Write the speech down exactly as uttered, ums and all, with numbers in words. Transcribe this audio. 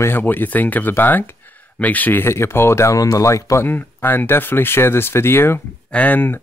Me what you think of the bag. Make sure you hit your paw down on the like button and definitely share this video and.